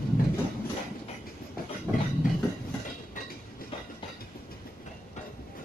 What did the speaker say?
(no speech)